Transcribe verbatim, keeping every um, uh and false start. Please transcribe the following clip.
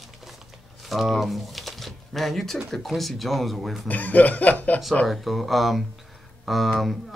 Um, man, you took the Quincy Jones away from me. Man. It's all right though. Um, um.